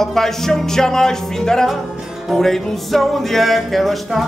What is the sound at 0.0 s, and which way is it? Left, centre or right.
Music, centre.